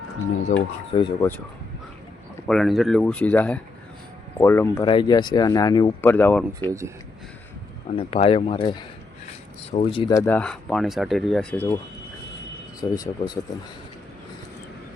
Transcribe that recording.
અને જો જોઈ શકો છો, ઓલાની જેટલી ઊંચી જાહે, કોલમ ભરાઈ ગયા છે અને આની ઉપર જવાનું છે હજી. અને ભાઈ અમારે સૌજી દાદા પાણી છાંટી રહ્યા છે. જુઓ, જોઈ શકો છો તમે.